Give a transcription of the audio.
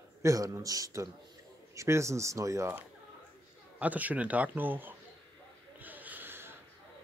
Wir hören uns dann spätestens Neujahr. Habt einen schönen Tag noch.